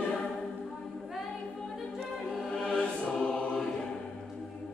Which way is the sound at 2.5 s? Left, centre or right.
Left.